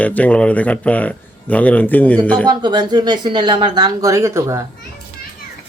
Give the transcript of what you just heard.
চেংলা বাড়িতে কাটপা ধরে 3 দিন ধরে। তখন কবেন যে মেশিন এলে আমার ধান করে গেতো গা।